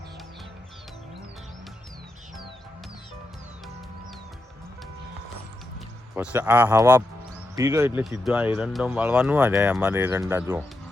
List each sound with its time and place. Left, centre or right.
6.1 s speech: centre